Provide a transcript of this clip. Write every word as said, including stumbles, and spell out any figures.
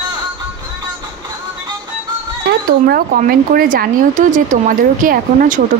হ্যাঁ, তোমরাও কমেন্ট করে জানিও তো যে তোমাদেরও কি এখনও ছোটো।